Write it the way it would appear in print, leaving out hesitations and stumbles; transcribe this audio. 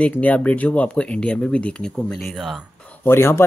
एक नया अपडेट जो वो आपको इंडिया में भी देखने को मिलेगा। और यहाँ पर।